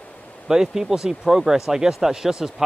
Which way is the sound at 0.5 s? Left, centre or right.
Centre.